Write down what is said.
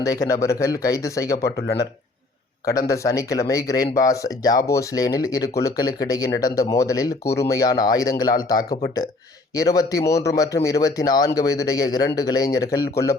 சந்தேக நபர்கள் கைது செய்யப்பட்டுள்ளனர். கடந்த சனிக்கிழமை கிரேன்பாஸ் ஜாபோஸ் லேனில் இரு குழுக்களுக்கிடையே நடந்த மோதலில் கூர்மையான ஆயுதங்களால் தாக்கப்பட்டு 23 மற்றும் 24 வயதுடைய இரண்டு இளைஞர்கள்.